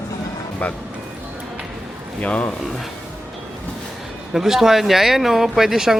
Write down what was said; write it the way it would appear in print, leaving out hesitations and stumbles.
Bag. Yan. Nagustuhan niya. Ayan o, pwede siyang